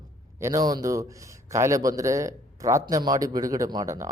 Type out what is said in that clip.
ಏನೋ ಒಂದು ಕಾಯಿಲೆ ಬಂದರೆ ಪ್ರಾರ್ಥನೆ ಮಾಡಿ ಬಿಡುಗಡೆ ಮಾಡೋಣ.